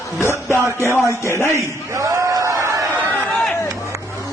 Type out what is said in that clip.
ગદ્દાર કહેવાય કે નહીં?